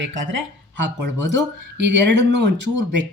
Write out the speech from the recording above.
ಬೇಕಾದರೆ ಹಾಕ್ಕೊಳ್ಬೋದು. ಇದೆರಡನ್ನೂ ಒಂಚೂರು ಬೆಚ್ಚ.